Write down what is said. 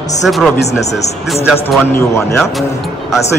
Several businesses. This is just one new one, yeah? So.